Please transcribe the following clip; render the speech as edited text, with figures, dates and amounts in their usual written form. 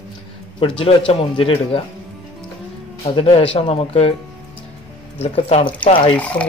ഫ്രിഡ്ജിൽ വെച്ച മുന്തിരി ഇടുക. അതിന് ശേഷം നമുക്ക് ഇതിലൊക്കെ തണുത്ത ഐസും.